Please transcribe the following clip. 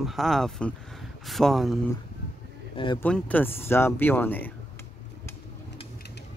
Hafen von Punta Sabbioni.